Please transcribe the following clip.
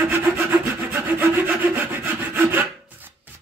(no speech)